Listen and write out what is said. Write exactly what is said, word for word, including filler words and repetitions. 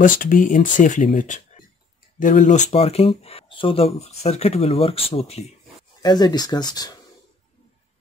Must be in safe limit. There will no sparking, so the circuit will work smoothly. As I discussed.